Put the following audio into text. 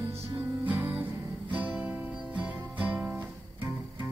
(no speech)